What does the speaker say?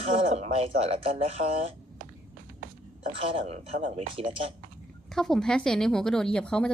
ค่าหลังไมค์ก่อนละกันนะคะ ทั้งค่าหลังทั้งหลังเวทีแล้วกัน ถ้าผมแพ้เสียงในหัวกระโดดเหยียบเขามันจะ